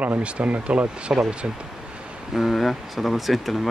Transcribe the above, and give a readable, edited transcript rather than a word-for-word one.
Paranemist on, et oled 100%? Jah, 100% olen.